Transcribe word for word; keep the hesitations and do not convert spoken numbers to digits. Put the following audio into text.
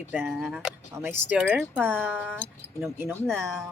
Diba? Oh, may stirrer pa. Inom-inom lang.